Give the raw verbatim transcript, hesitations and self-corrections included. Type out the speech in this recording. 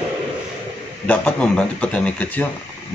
Dapat membantu petani kecil.